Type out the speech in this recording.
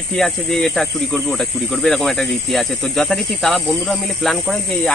রীতি আছে যে এটা চুরি করবে ওটা চুরি করবে, এরকম একটা রীতি আছে। তো যথারীতি তারা বন্ধুরা মিলে প্ল্যান করে যে এই